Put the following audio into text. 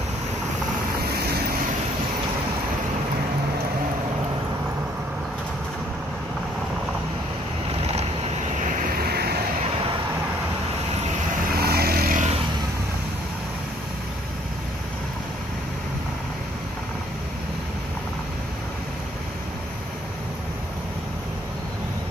(no speech)